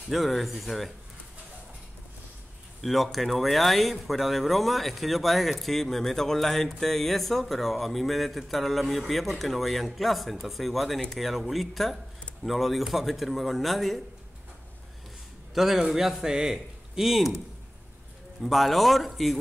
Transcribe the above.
Yo creo que sí se ve. Los que no veáis, fuera de broma, es que yo parece que estoy, me meto con la gente y eso, pero a mí me detectaron la miopía porque no veía en clase. Entonces igual tenéis que ir al oculista, no lo digo para meterme con nadie. Entonces lo que voy a hacer es int valor igual.